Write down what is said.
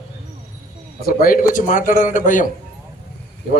అసలు బయటకు వచ్చి మాట్లాడాలంటే భయం. ఇవాళ.